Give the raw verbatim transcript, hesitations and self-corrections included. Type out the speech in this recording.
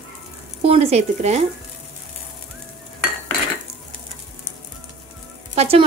பூண்டு சேர்த்துக்கிறேன். பச்சை.